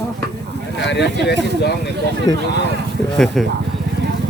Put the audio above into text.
เดือน 11 12 นี่